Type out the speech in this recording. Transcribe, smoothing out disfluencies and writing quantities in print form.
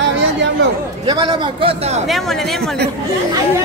Bien, diablo. Lleva la mascota. Démosle, démosle.